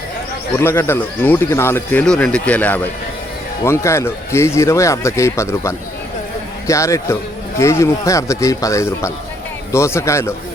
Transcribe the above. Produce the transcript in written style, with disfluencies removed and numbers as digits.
ఉర్లగడ్డలు 100కి 4 కేలు 2 కేలు 50. వంకాయలు కేజీ 20, అర్ధ కేజీ 10 రూపాయలు. క్యారెట్ కేజీ 30, అర్ధ కేజీ 15 రూపాయలు. దోసకాయలు.